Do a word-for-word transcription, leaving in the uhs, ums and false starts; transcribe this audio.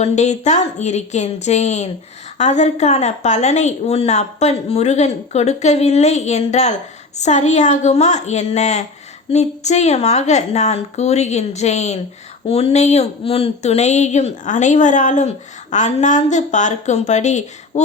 கொண்டே தான் இருக்கின்றேன். அதற்கான பலனை உன் அப்பன் முருகன் கொடுக்கவில்லை என்றால் சரியாகுமா என்ன? நிச்சயமாக நான் கூறுகின்றேன், உன்னையும் உன் துணையையும் அனைவராலும் அண்ணாந்து பார்க்கும்படி.